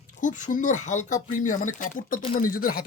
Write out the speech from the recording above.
খুব সুন্দর হালকা প্রিমিয়াম, মানে কাপড়টা তোমরা নিজেদের হাতে।